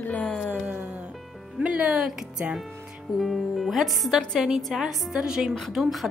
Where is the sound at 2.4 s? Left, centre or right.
Right.